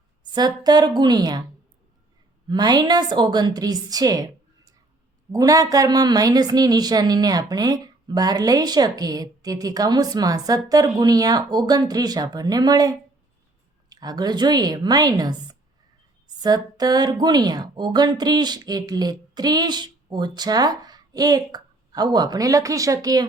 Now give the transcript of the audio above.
17 ગુણ્યા માઇનસ 29 છે. ગુણાકારમાં માઇનસની નિશાનીને આપણે બહાર લઈ શકીએ, તેથી કૌંસમાં 17 ગુણ્યા 29 આપણને મળે. આગળ જોઈએ, માઇનસ 17 ગુણ્યા 29 એટલે 30 ઓછા 1, આવું આપણે લખી શકીએ.